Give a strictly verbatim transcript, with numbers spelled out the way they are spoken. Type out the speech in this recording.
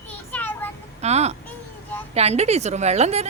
ആ, രണ്ട് ടീച്ചറും വെള്ളം തരും.